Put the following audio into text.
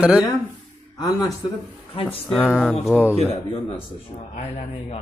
Almashtirib qaytishda ham bo'ldi. Keladigan narsa shu. Aylanadigan.